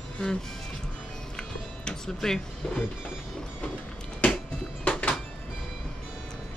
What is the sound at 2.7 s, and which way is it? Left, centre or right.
Speech, left.